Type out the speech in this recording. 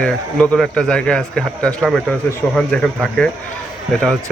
নতুন একটা জায়গায় আজকে হাঁটতে আসলাম। এটা হচ্ছে সোহান যেখানে থাকে, এটা হচ্ছে।